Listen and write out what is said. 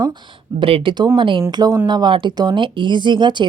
బ్రెడ్తో మన ఇంట్లో ఉన్న వాటితోనే ఈజీగా.